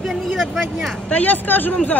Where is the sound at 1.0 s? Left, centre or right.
Left.